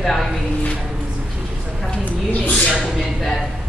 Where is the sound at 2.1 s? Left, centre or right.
Left.